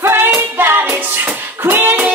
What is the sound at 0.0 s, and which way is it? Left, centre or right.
Music, right.